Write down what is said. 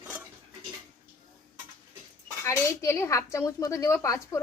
আর এই তেলে হাফ চামচ মতো দেবো পাঁচফোড়ন।